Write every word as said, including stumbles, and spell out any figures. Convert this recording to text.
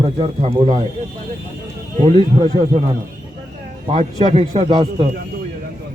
प्रचार थांबवला आहे. पोलीस प्रशासनानं पाचशेपेक्षा जास्त.